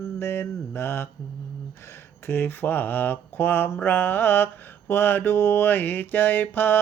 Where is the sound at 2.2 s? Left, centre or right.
Left.